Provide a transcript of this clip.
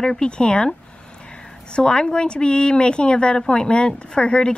Pecan. So I'm going to be making a vet appointment for her to